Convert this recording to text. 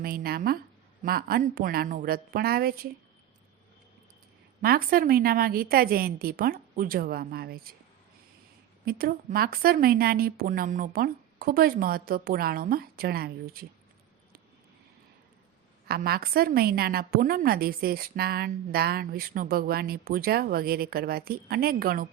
મહિનામાં મા અન્નપૂર્ણાનું વ્રત પણ આવે છે. માગસર મહિનામાં ગીતા જયંતિ પણ ઉજવવામાં આવે છે. મિત્રો, માગસર મહિનાની પૂનમનું પણ ખૂબ જ મહત્ત્વ પુરાણોમાં જણાવ્યું છે. આ માગસર મહિનાના પૂનમના દિવસે સ્નાન, દાન, વિષ્ણુ ભગવાનની પૂજા વગેરે કરવાથી અનેક ગણું.